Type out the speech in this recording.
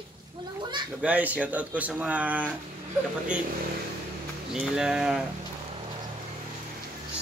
Hello guys, shout out ko sa mga kapatid nila.